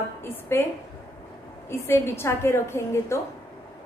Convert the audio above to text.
आप इस पे इसे बिछा के रखेंगे तो।